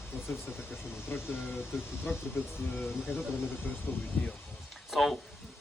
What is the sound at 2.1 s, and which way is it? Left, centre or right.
Speech, left.